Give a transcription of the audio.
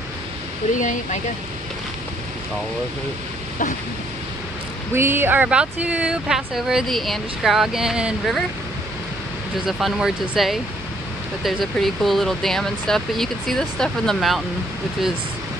What are you gonna eat, Micah? All of it. We are about to pass over the Androscoggin River, which is a fun word to say, but there's a pretty cool little dam and stuff, but you can see this stuff from the mountain, which is